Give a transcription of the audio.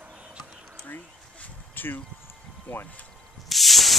3, 2, 1.